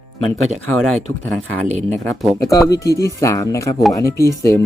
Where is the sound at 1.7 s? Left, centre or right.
Right.